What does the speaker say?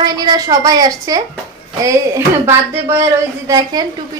বাহিনীরা সবাই আসছে। এই বার্থডে বয়ের ওই যে দেখেন টুপি।